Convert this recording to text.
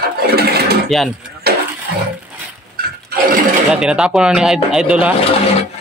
Yan. Yan, tinatapon na ni Idol ha.